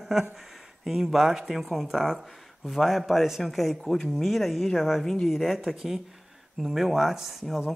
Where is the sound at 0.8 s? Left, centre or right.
Centre.